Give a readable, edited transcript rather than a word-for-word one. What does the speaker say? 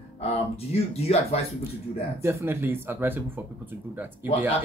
Do you advise people to do that? Definitely, it's advisable for people to do that. If they are.